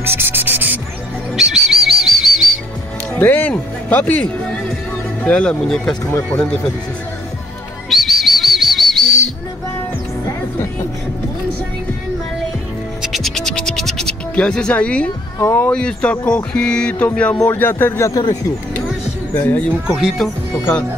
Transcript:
Ven, papi. Vean las muñecas cómo me ponen de felices. ¿Qué haces ahí? Ay, está cojito, mi amor, ya te recibo. Ve, ahí hay un cojito, toca.